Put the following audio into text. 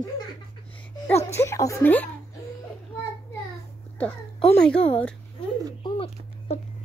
Look, turn it off a minute. Oh my god. Oh my.